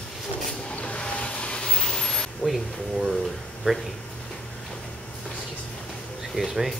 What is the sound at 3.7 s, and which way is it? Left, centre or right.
Speech, right.